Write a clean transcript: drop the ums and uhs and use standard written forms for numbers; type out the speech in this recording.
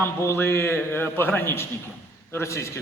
Там були пограничники російські.